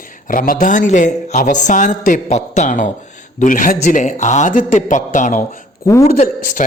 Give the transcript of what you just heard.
റമദാനിലെ അവസാനത്തെ 10 ആണോ ദുൽഹജ്ജിലെ ആദ്യത്തെ 10 ആണോ കൂടുതൽ?